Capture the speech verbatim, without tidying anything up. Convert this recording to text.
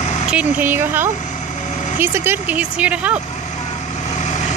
Caden, can you go help? He's a good, he's here to help.